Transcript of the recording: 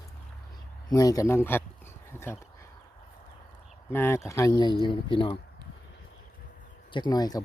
เมื่อยก็นั่งพักนะครับ หน้าก็ให้ใหญ่อยู่นะพี่น้อง จักหน่อยก็